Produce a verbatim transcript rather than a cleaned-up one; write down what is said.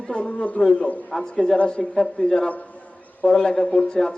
অনুরোধ রইল, আজকে যারা শিক্ষার্থী যারা পড়ালেখা করছে।